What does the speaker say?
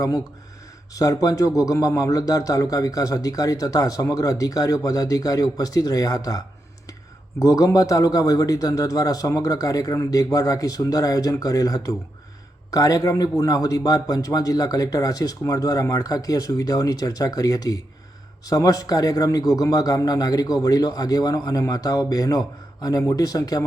પ્રમુખ, સરપંચો, ઘોઘંબા મામલતદાર, તાલુકા વિકાસ અધિકારી તથા સમગ્ર અધિકારીઓ, પદાધિકારીઓ ઉપસ્થિત રહ્યા હતા. ઘોઘંબા તાલુકા વહીવટીતંત્ર દ્વારા સમગ્ર કાર્યક્રમની દેખભાળ રાખી સુંદર આયોજન કરેલ હતું. કાર્યક્રમની પૂર્ણાહુતિ બાદ પંચમહાલ જિલ્લા કલેક્ટર આશિષ કુમાર દ્વારા માળખાકીય સુવિધાઓની ચર્ચા કરી હતી. સમસ્ત કાર્યક્રમની ઘોઘંબા ગામના નાગરિકો, વડીલો, આગેવાનો અને માતાઓ, બહેનો અને મોટી સંખ્યામાં.